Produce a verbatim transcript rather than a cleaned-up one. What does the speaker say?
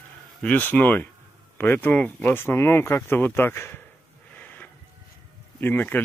Весной. Поэтому в основном как-то вот так и на.